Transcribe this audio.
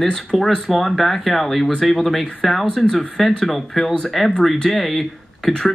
This Forest Lawn back alley was able to make thousands of fentanyl pills every day,